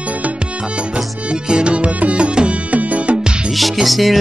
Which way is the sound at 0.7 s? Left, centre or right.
Right.